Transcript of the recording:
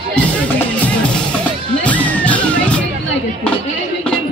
Let's celebrate his legacy and his